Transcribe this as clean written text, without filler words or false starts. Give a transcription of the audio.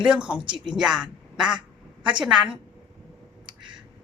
เรื่องของจิตวิญญาณนะ เพราะฉะนั้น